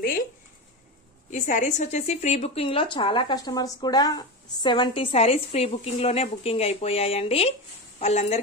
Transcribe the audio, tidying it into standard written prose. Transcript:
ఈ శారీస్ వచ్చేసి free booking లో చాలా కస్టమర్స్ కూడా 70 శారీస్ ఫ్రీ బుకింగ్ లోనే బుకింగ్ అయిపోయాయండి. వాళ్ళందరికీ.